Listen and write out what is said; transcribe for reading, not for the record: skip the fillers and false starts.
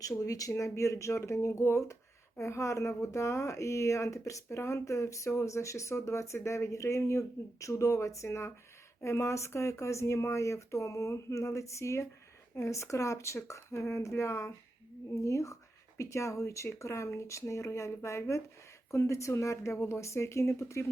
Чоловічий набір Giordani Gold, гарна вода і антиперспірант всього за 629 гривень. Чудова ціна. Маска, яка знімає втому на лиці, скрабчик для ніг, підтягуючий крем нічний Royal Velvet, кондиціонер для волосся, який не потрібно.